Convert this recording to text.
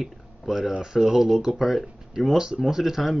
But for the whole logo part, you're most of the time.